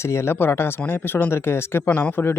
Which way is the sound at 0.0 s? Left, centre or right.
Left.